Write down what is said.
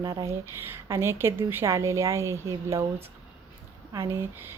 आहे आणि एकेच दिवशी आलेले आहे हे ब्लाऊज. आणि.